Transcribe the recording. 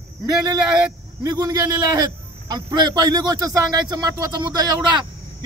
मेलेले आहेत, निघून गेलेले आहेत. आणि पहिली गोष्ट सांगायचं महत्वाचा मुद्दा एवढा.